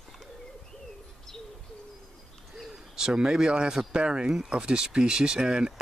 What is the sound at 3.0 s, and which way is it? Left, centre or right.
Speech, centre.